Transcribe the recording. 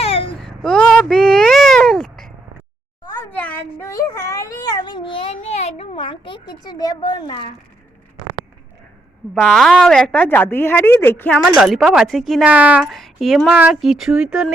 ও belt. সব জাদুই হাড়ি আমি নিয়ে নিয়ে একদম মাকে কিছু দেব না। বাও, একটা জাদুই হাড়ি, দেখি আমার ললিপপ আছে কিনা। এ মা, কিছুই তো।